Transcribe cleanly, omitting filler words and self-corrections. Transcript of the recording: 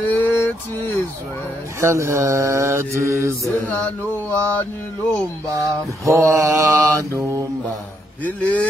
Elethizwe. Elethizwe. Singanowani lumba. Wanumba.